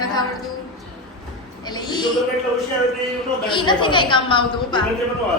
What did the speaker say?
નથી આવડતું. એટલે ઈ બીજું ગમે એટલો હોશિયાર હોય તો એ ન ઈ નથી કઈ કામમાં આવતું પપ્પા. ગણતરીમાં ન આવે.